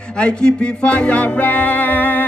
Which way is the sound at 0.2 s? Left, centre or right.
Centre.